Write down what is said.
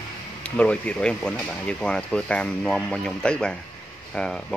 100% បងប្អូនណាបាទយើងគ្រាន់តែធ្វើតាមនាំរបស់ខ្ញុំទៅបាទ។